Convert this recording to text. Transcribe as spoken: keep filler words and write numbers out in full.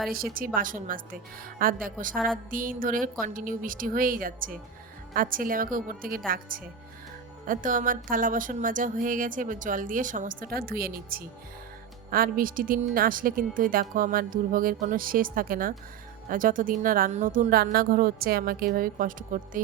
এসেছি বাসন মাজতে। আর দেখো সারা দিন ধরে কন্টিনিউ বৃষ্টি হয়েই যাচ্ছে, আর ছেলে আমাকে উপর থেকে ডাকছে। তো আমার থালা বাসন মাজা হয়ে গেছে, এবার জল দিয়ে সমস্তটা ধুয়ে নিচ্ছি। আর বৃষ্টি দিন আসলে কিন্তু দেখো আমার দুর্ভোগের কোনো শেষ থাকে না। যতদিন না রান নতুন রান্নাঘর হচ্ছে আমাকে এভাবে কষ্ট করতেই।